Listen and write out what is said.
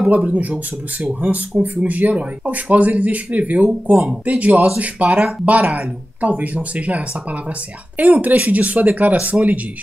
Acabou abrindo um jogo sobre o seu ranço com filmes de herói, aos quais ele descreveu como tediosos para baralho. Talvez não seja essa a palavra certa. Em um trecho de sua declaração ele diz: